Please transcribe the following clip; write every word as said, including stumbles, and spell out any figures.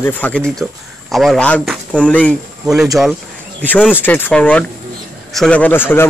ফাঁকি দিত, আবার রাগ কমলেই বলে জল। ভীষণ স্ট্রেট ফরওয়ার্ড, সোজা কথা সোজা।